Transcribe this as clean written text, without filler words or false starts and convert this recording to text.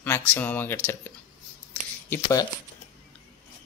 மேக்ஸிமமாக கிடச்சிருக்கு. இப்போ.